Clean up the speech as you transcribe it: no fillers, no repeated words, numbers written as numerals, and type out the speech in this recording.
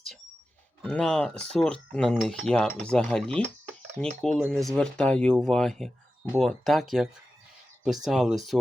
На сорт на них я взагалі ніколи не звертаю уваги, бо так як писали сорт.